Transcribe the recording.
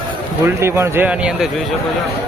ગુલટી પણ છે આની અંદર, જોઈ શકો છો.